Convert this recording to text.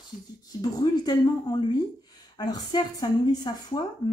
qui brûle tellement en lui. Alors certes, ça nourrit sa foi,